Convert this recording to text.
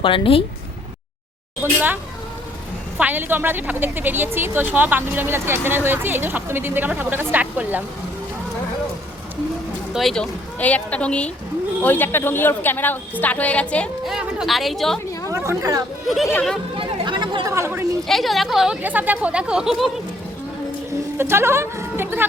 করার নেই। বন্ধুরা, ফাইনালি তো আমরা আজকে ঠাকুর দেখতে বেরিয়েছি। তো সব বান্ধবীরা মিলে আজকে এক জায়গায় হয়েছি। এই যে সপ্তমীর দিন থেকে আমরা ঠাকুর দেখা স্টার্ট করলাম। তো এই যে এই একটা ঢঙ্গি, ওই যে একটা ঢঙ্গি, ওর ক্যামেরা স্টার্ট হয়ে গেছে। আর এই যে এই যে দেখো, ড্রেস আপ দেখো দেখো। তো চলো দেখতে থাকো।